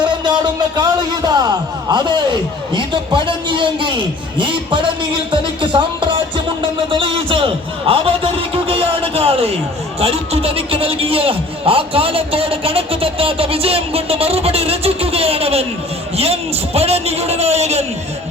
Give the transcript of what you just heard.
നിറഞ്ഞാടുന്ന കാളിയിതാ. അതെ, ഇത് പഴഞ്ഞിയെങ്കിൽ ഈ പഴഞ്ഞിയിൽ തനിക്ക് സാമ്രാജ്യമുണ്ടെന്ന് തെളിയിച്ച് അവതരിക്കുകയാണ് കാളി. കരുത്തു തനിക്ക് നൽകിയ ആ കാലത്തോട് കണക്ക് തെറ്റാത്ത വിജയം കൊണ്ട് മറുപടി രചിക്കുകയാണവൻ. യങ്സ് പഴനിയുടെ നായകൻ.